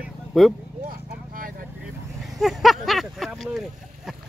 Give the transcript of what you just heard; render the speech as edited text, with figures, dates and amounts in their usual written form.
ปึ๊บ ครับเลยนี่